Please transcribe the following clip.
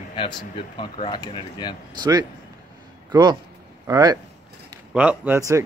Have some good punk rock in it again. Sweet. Cool. All right. Well, that's it.